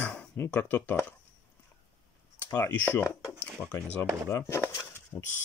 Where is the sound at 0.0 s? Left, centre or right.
Centre.